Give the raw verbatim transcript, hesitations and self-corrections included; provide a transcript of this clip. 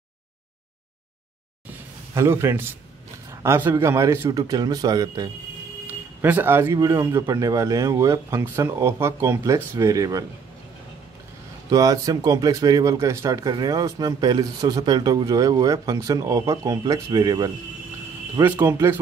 Hello friends, आप सभी का हमारे इस यूट्यूब चैनल में स्वागत है। फ्रेंड्स, आज की वीडियो में हम जो पढ़ने वाले हैं वो है function of a complex variable. तो आज से हम कॉम्प्लेक्स वेरिएबल का स्टार्ट कर रहे हैं और उसमें हम पहले सबसे पहले टॉपिक जो है वो है function of a complex variable. तो फ्रेंड्स, कॉम्प्लेक्स।